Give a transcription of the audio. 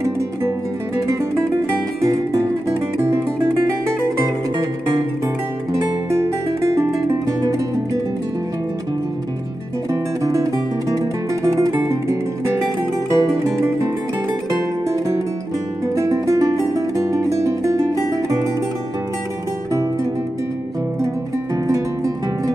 (no speech)